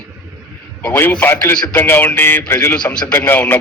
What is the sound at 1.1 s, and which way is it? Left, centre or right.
Speech, left.